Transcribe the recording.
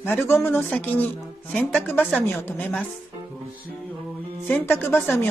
丸ゴムの先に洗濯ばさみを留めます。洗濯ばさみ。